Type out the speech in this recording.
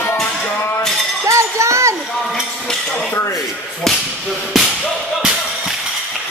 Come on, John. Go, John! 3.